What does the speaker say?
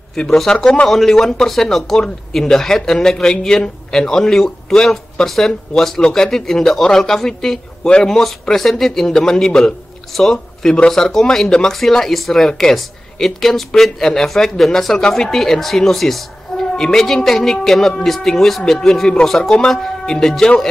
Fibrosarcoma only 1% occurred in the head and neck region and only 12% was located in the oral cavity, where most presented in the mandible. So, fibrosarcoma in the maxilla is rare case. It can spread and affect the nasal cavity and sinuses. Imaging technique cannot distinguish between fibrosarcoma in the jaw.